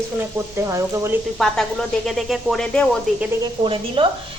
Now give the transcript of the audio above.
শুনে করতে হয়। ওকে বলি তুই পাতাগুলো দেখে দেখে করে দে, ও দেখে দেখে করে দিল।